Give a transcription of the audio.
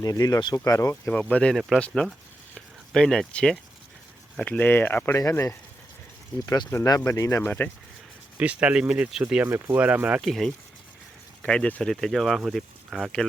ને લીલો સુકારો એવા બધાને પ્રશ્ન બન્યા જ છે. એટલે આપણે છે ને એ પ્રશ્ન ના બને એના માટે 45 મિનિટ સુધી અમે ફુવારામાં હાકી હઈ કાયદેસર રીતે. જો વાં સુધી હાકેલા.